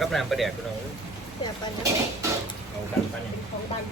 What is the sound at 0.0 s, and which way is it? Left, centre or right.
Speech, centre.